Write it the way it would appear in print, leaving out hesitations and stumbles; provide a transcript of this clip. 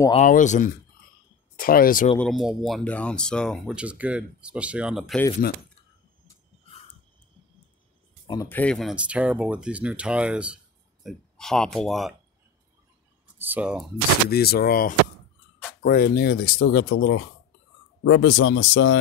More hours and tires are a little more worn down, so which is good, especially on the pavement. On the pavement, it's terrible with these new tires. They hop a lot. So you see these are all brand new. They still got the little rubbers on the side.